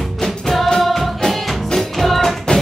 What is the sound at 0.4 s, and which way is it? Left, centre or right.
Music, centre.